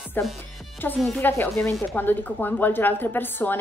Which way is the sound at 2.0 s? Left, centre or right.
Left.